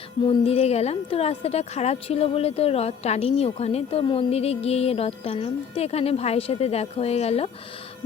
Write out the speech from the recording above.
মন্দিরে গেলাম। তো রাস্তাটা খারাপ ছিল বলে তো রথ টানিনি ওখানে, তো মন্দিরে গিয়ে রথ টানলাম। তো এখানে ভাইয়ের সাথে দেখা হয়ে গেল।